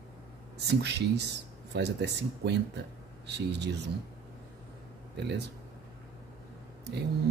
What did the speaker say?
5x faz até 50x de zoom, beleza? É um